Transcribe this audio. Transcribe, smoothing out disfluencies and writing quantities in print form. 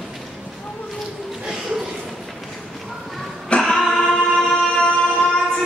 Nansi.